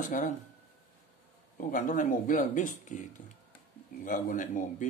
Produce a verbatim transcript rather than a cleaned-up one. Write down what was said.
Sekarang? Lu kantor naik mobil habis gitu. Enggak, gue naik mobil.